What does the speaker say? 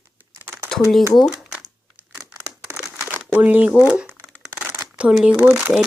돌리고 올리고 돌리고.